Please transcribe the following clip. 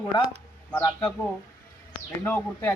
కూడా మరి అక్కకు రెండవ గుర్తే.